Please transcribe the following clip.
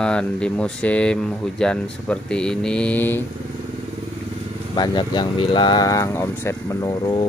Di musim hujan seperti ini banyak yang bilang omset menurun.